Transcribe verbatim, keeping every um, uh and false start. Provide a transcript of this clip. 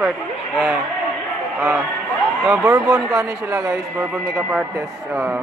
Yeah. Ah. So, Bourbon ko ani sila, guys, Bourbon makeup artist. Uh,